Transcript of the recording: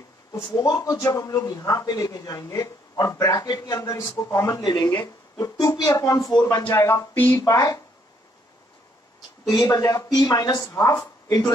तो 4 को जब हम लोग यहां पे लेके जाएंगे और ब्रैकेट के अंदर इसको कॉमन ले लेंगे तो 2p upon 4 बन जाएगा p bye, तो ये बन जाएगा p minus half into.